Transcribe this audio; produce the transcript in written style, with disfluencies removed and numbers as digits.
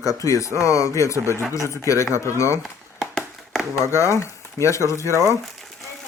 Tu jest, o, wiem, co będzie, duży cukierek na pewno. Uwaga. Miaśka już otwierała?